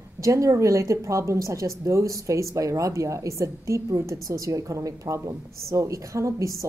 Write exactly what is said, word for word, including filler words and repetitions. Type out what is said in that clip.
Gender-related problems such as those faced by Rabia is a deep-rooted socio-economic problem, so it cannot be solved.